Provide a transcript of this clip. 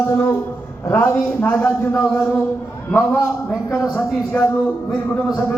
రావి నాగార్జునరావు గారు, మవ్వ వెంకట సతీష్ గారు వీరి కుటుంబ సభ్యులు.